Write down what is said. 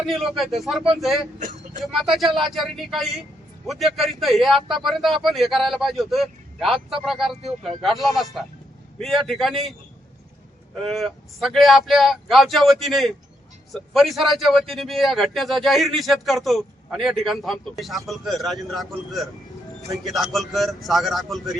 लोक आहेत, सरपंच आहे, ते मताच्या लाचारीने काही उद्योग करीत नाही. हे आतापर्यंत आपण हे करायला पाहिजे होतं. आजचा प्रकार तो घडला नसता. मी या ठिकाणी सगळे आपल्या गावच्या वतीने, परिसराच्या वतीने मी या घटनेचा जाहीर निषेध करतो आणि या ठिकाणी थांबतो. अकोलकर, राजेंद्र अकोलकर, संकेत अकोलकर, सागर अकोलकर.